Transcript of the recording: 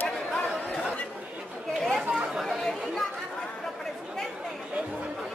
Queremos que le diga a nuestro presidente.